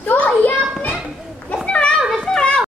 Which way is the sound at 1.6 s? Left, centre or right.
Left.